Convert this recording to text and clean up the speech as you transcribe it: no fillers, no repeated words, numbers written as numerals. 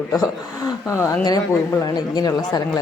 കേട്ടോ. അങ്ങനെ പോകുമ്പോഴാണ് ഇങ്ങനെയുള്ള സ്ഥലങ്ങളെല്ലാം.